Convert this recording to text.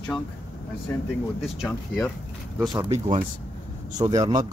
Chunk, and same thing with this chunk here. Those are big ones, so they are not.